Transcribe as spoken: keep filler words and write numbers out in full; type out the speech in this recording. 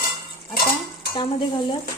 आता त्यामध्ये घालूयात.